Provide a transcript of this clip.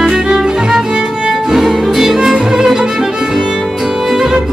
(no speech)